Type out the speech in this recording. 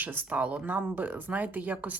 Стало. Нам би, знаєте, якось.